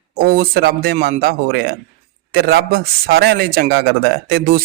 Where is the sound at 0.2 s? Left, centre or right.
Right.